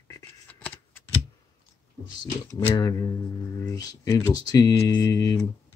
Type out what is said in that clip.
Let's see, Mariners, Angels team.